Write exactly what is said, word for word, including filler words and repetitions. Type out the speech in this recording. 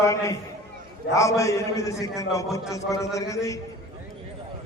యాభై ఎనిమిది సెకండ్లు పూర్తి చేసుకోవడం జరిగింది.